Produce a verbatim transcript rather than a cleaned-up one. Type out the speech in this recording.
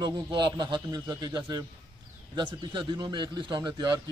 लोगों को अपना हक मिल सके। जैसे जैसे पिछले दिनों में एक लिस्ट हमने तैयार की।